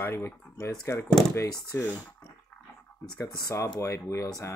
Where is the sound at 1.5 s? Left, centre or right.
Left.